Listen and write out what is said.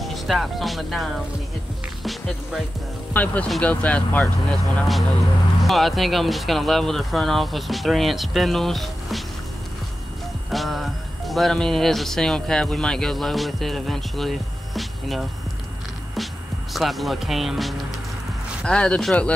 She stops on a dime when you hit the brake pedal. I might put some GoFast parts in this one, I don't know yet. I think I'm just gonna level the front off with some 3-inch spindles. But I mean, it is a single cab. We might go low with it eventually. You know, slap a little cam in it. I had the truck.